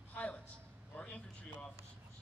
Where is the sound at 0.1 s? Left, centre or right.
Left.